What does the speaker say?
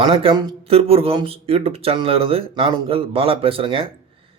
வணக்கம், Tiruppur Holmes YouTube சேனலிருந்து நான் உங்கள் பாலா பேசுகிறேங்க.